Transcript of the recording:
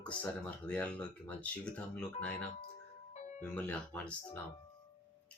ఒకసారి మా హృదయాల్లోకి, మా జీవితంలోకి నాయన మిమ్మల్ని ఆహ్వానిస్తున్నాం.